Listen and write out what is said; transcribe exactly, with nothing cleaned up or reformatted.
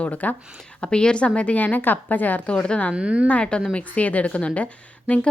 കൊടുക്കാം. അപ്പോൾ ഈ ഒരു സമയത്ത് ഞാൻ കപ്പ ചേർത്ത് കൊടുത്ത് നന്നായിട്ടൊന്ന് മിക്സ് ചെയ്തെടുക്കുന്നുണ്ട്. നിങ്ങൾക്ക്.